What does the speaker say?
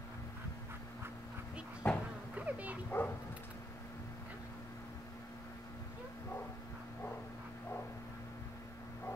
Good job. Come here, baby. Come on. Heel.